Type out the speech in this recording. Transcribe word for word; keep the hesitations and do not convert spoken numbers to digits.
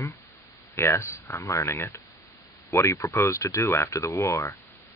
Yes, I'm learning it. What do you propose to do after the war?